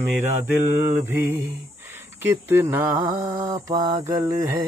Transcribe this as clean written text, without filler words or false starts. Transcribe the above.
मेरा दिल भी कितना पागल है।